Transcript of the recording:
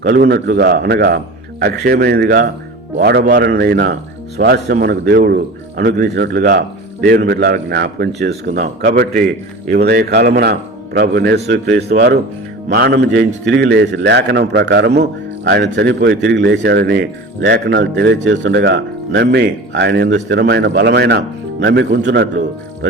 కలుగునట్లుగా, అనగా అక్షయమైనదిగా వాడబారనైన స్వాస్థ్యం మనకు దేవుడు అనుగ్రహించినట్లుగా దేవుని బిడ్డలారా జ్ఞాపకం చేసుకుందాం. కాబట్టి ఈ ఉదయకాలమున ప్రభు యేసు క్రీస్తు వారు మరణము జయించి తిరిగి లేచి, లేఖనం ప్రకారము ఆయన చనిపోయి తిరిగి లేచాడని లేఖనాలు తెలియజేస్తుండగా నమ్మి ఆయన యందు స్థిరమైన బలమైన నమ్మికుంచున్నట్లు.